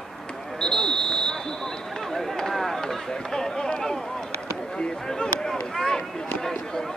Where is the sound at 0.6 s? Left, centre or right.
Left.